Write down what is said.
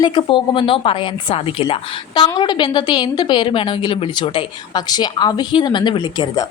പോകുമെന്നോ പറയാൻ സാധിക്കില്ല. തങ്ങളുടെ ബന്ധത്തെ എന്ത് പേര് വേണമെങ്കിലും വിളിച്ചോട്ടെ, പക്ഷേ അവിഹിതമെന്ന് വിളിക്കരുത്.